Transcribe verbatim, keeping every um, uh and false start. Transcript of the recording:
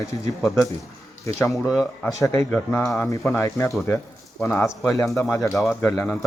जी पद्धत आहे त्याच्यामुळं अशा काही घटना आम्ही पण ऐकण्यात होत्या, पण आज पहिल्यांदा माझ्या गावात घडल्यानंतर.